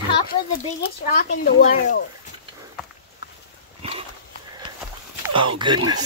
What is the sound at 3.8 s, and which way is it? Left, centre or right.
Walk, centre.